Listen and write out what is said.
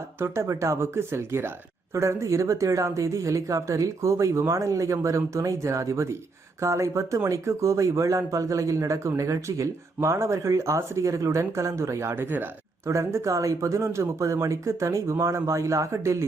தொட்டபெட்டாவுக்கு செல்கிறார். தொடர்ந்து 27ஆம் தேதி ஹெலிகாப்டரில் கோவை விமான நிலையம் வரும் துணை ஜனாதிபதி காலை 10 மணிக்கு கோவை வேளாண் பல்கலையில் நடக்கும் நிகழ்ச்சியில் மாணவர்கள் ஆசிரியர்களுடன் கலந்துரையாடுகிறார். தொடர்ந்து காலை 11:30 மணிக்கு தனி விமானம் வாயிலாக டெல்லி.